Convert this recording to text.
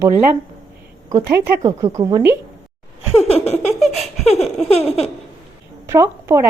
বললাম, কোথায় থাকো খুকুমণি? ফ্রক পরা।